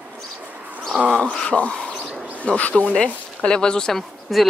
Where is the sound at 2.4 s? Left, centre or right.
Left; by 4.0 s centre.